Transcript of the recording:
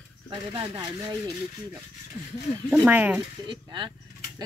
ไปในบ้านถ่ายไม่ให้เห็นนิกกี้หรอก ทำไมอ่ะ นะ